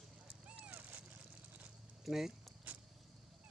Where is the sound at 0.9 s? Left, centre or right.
Right.